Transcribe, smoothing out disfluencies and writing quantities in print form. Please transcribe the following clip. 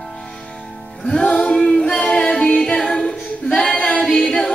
Comme va la vida, va la vida.